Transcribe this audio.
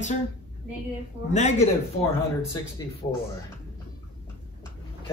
Answer? Negative 4. Negative 464.